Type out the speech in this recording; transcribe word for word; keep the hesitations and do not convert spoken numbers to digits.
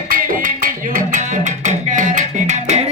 கிளி நீயும் நானும் தங்க ரத்தினமே.